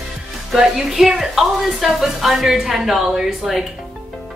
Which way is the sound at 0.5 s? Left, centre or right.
Centre.